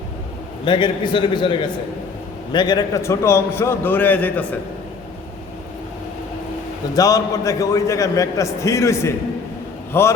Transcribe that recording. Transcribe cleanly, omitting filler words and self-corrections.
মেঘের পিছনে পিছনে গেছে, মেঘের একটা ছোট অংশ দৌড়ে যাইতেছে। তো যাওয়ার পর দেখে ওই জায়গায় মেঘটা স্থির হয়েছে। হওয়ার।